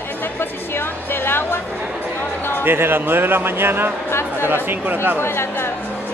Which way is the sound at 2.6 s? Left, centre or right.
Right.